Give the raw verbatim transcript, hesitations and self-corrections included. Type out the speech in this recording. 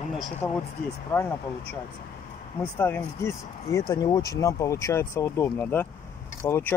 Это вот здесь, правильно получается? Мы ставим здесь, и это не очень нам получается удобно, да? Получается.